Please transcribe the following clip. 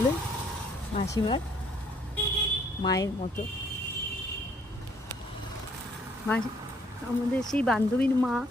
মাসিমার মায়ের মতো। আমাদের সেই বান্ধবীর মা।